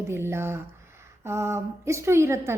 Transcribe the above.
ಇಷ್ಟು ಇರುತ್ತಲ್ಲ.